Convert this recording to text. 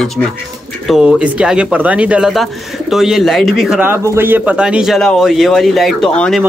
में, तो इसके आगे पर्दा नहीं डला था, तो ये लाइट भी ख़राब हो गई है, पता नहीं चला। और ये वाली लाइट तो ऑन है।